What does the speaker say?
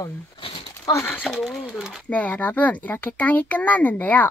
아, 나 지금 너무 힘들어. 네, 여러분 이렇게 깡이 끝났는데요.